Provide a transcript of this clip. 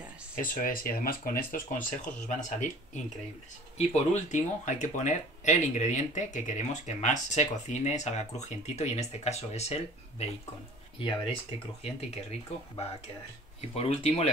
Eso es, y además con estos consejos os van a salir increíbles. Y por último hay que poner el ingrediente que queremos que más se cocine, salga crujientito, y en este caso es el bacon. Y ya veréis qué crujiente y qué rico va a quedar. Y por último le